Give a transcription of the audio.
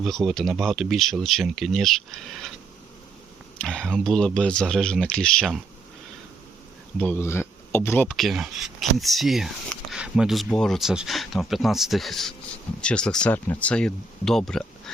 Виховати набагато більше личинки, ніж було би загрижене кліщем. Бо обробки в кінці медозбору, це там в 15 числах серпня, це є добре.